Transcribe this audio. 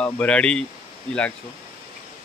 भराडी इ लाग्छो।